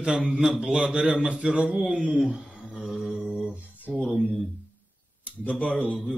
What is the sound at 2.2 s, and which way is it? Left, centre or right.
Mantra, centre.